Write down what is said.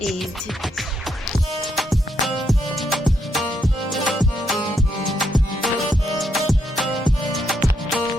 Age.